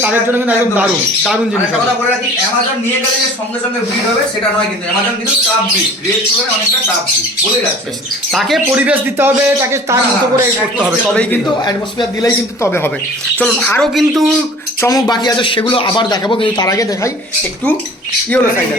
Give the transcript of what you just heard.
তাদের জন্য কিন্তু একদম দারুণ দারুণ জিনিস হবে। আরেকটা কথা বলে রাখি, অ্যামাজন নিয়ে গেলে যে সঙ্গে সঙ্গে ব্রিড হবে সেটা নয় কিন্তু, অ্যামাজন কিন্তু tough breed, grey তুলনায় অনেকটা টাফ ব্রিড বলে যাচ্ছে। তাকে পরিবেশ দিতে হবে, তাকে তার মতো করে করতে হবে, তবেই কিন্তু অ্যাটমসফিয়ার দিলেই কিন্তু তবে হবে। চলুন, আরও কিন্তু চমক বাকি আছে, সেগুলো আবার দেখাবো, কিন্তু তার আগে দেখাই একটু ইয়েলো সাইড।